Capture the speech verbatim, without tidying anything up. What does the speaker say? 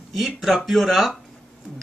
E, para piorar,